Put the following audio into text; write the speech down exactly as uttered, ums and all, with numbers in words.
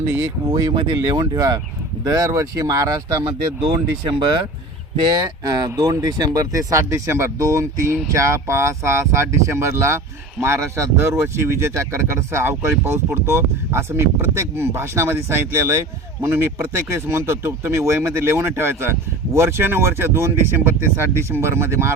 एक वहीमध्ये लिहून ठेवा, दरवर्षी महाराष्ट्रामध्ये दोन डिसेंबर ते अं, दोन डिसेंबर ते सात डिसेंबर, दोन, तीन, चार, पाच, सहा, सात डिसेंबरला महाराष्ट्रात दरवर्षी विजेच्या कडकडासह अवकाळी पाऊस पडतो, असं मी प्रत्येक भाषणामध्ये सांगितलेलं आहे. म्हणून मी प्रत्येक वेळेस म्हणतो, तो तुम्ही वहीमध्ये लिहून ठेवायचं. वर्षानुवर्ष दोन डिसेंबर ते सात डिसेंबरमध्ये महाराष्ट्र.